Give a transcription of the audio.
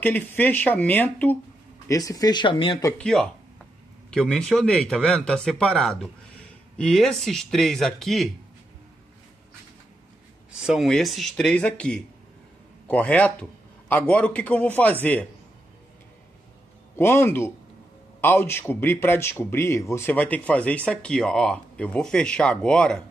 Aquele fechamento, esse fechamento aqui, ó, que eu mencionei, tá vendo? Tá separado. E esses três aqui são esses três aqui, correto? Agora o que que eu vou fazer? Quando, ao descobrir, para descobrir, você vai ter que fazer isso aqui, ó. Eu vou fechar agora.